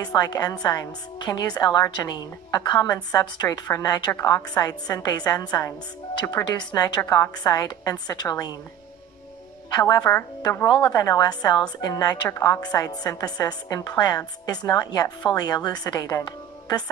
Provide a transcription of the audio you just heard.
Like enzymes can use L-arginine, a common substrate for nitric oxide synthase enzymes, to produce nitric oxide and citrulline. However, the role of NOSLs in nitric oxide synthesis in plants is not yet fully elucidated. The